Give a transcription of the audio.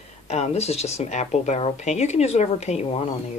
This is just some apple barrel paint. You can use whatever paint you want on these.